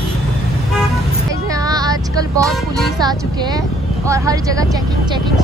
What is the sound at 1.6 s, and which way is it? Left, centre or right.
Vehicle, centre.